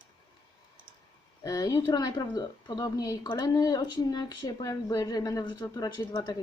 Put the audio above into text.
Jutro najprawdopodobniej kolejny odcinek się pojawi, bo jeżeli będę wrzucał, to raczej dwa takie.